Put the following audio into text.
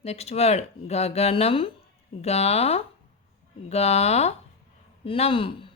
Next word గగనం. గా గా నం.